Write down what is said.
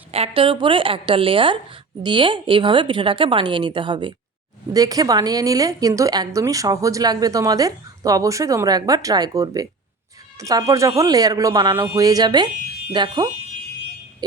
একটার উপরে একটা লেয়ার দিয়ে এইভাবে পিঠাটাকে বানিয়ে নিতে হবে। দেখে বানিয়ে নিলে কিন্তু একদমই সহজ লাগবে তোমাদের, তো অবশ্যই তোমরা একবার ট্রাই করবে। তো তারপর যখন লেয়ারগুলো বানানো হয়ে যাবে, দেখো।